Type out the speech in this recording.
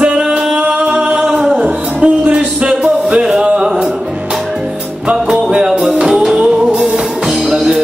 Será um gris bobeira, pa correr água.